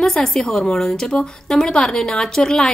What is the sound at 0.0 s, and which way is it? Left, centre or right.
A woman's voice, centre.